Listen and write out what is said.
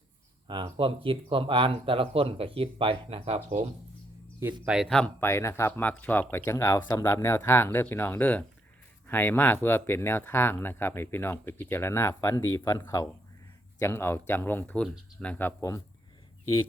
ความคิดความอ่านแต่ละคนก็คิดไปนะครับผม คิดไปทำไปนะครับ มักชอบก็จังเอาสำหรับแนวทางเด้อพี่น้องเด้อ ให้มาเพื่อเป็นแนวทางนะครับ ให้พี่น้องไปพิจารณาฝันดีฝันเข่า จังเอาจังลงทุนนะครับผม อีก